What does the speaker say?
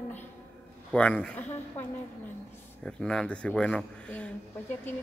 Juan. Ajá, Juana Hernández. Hernández, y bueno. Pues ya tiene.